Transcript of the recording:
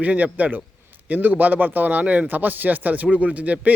విషయం చెప్తాడు. ఎందుకు బాధపడతావు నాన్న, నేను తపస్సు చేస్తాను శివుడి గురించి చెప్పి.